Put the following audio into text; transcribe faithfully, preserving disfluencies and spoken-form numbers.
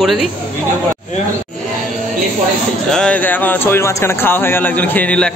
করে দিই। এখন ছবির মাঝখানে খাওয়া হয়ে গেল, একজন খেয়ে নিল।